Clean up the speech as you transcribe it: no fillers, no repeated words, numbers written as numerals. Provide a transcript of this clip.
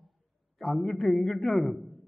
அங்கிட்டும் இங்கிட்டும்.